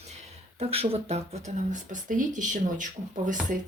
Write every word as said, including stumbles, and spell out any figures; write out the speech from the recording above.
Так що вот так вот вона у нас постоїть і ще ночку повисить.